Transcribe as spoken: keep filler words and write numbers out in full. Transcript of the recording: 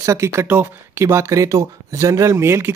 की cut off की बात करें तो जनरल मेल की।